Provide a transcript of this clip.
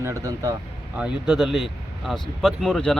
ನಡೆದಂಥ ಯುದ್ಧದಲ್ಲಿ 23 ಜನ.